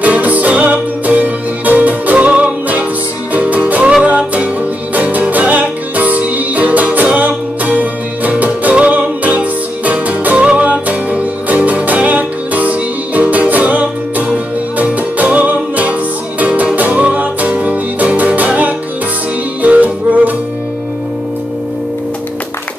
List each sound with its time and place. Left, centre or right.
0.0 s music: right
4.9 s music: right
19.6 s music: right